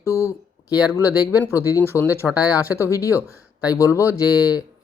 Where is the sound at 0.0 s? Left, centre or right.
Left.